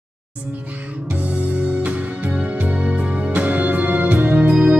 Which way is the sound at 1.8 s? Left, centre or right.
Right.